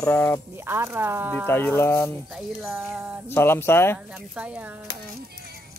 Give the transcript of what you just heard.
Arab, Di Arab, di Thailand. Di Thailand. Salam saya. Salam sayang.